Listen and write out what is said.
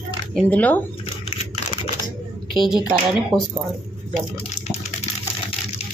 ఇందులో కేజీ కారాన్ని పోసుకోవాలి.